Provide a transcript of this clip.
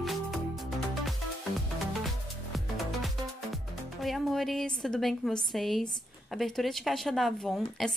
Oi, amores, tudo bem com vocês? Abertura de caixa da Avon. Essa